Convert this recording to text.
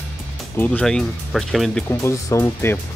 Tudo já em praticamente decomposição no tempo.